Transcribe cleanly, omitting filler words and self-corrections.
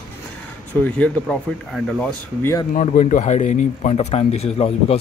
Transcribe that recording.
So here the profit and the loss, we are not going to hide any point of time this is loss, because